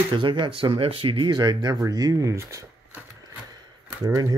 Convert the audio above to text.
Because I got some FCDs I'd never used. They're in here.